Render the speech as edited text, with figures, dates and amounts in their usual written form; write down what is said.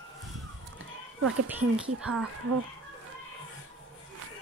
Like a pinky purple.